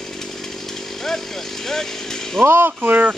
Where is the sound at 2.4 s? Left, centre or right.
Right.